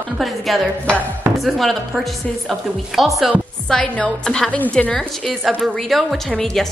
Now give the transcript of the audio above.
I'm gonna put it together, but this is one of the purchases of the week. Also, side note, I'm having dinner, which is a burrito, which I made yesterday.